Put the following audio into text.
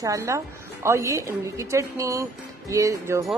इंशाअल्लाह। और ये इमली की चटनी, ये जो हो।